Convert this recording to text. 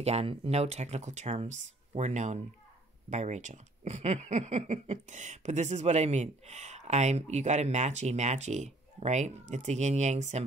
Again, no technical terms were known by Rachel. But this is what I mean. You got a matchy matchy, right? It's a yin yang symbol.